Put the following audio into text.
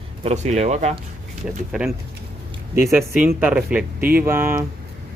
Pero si leo acá, ya es diferente. Dice cinta reflectiva.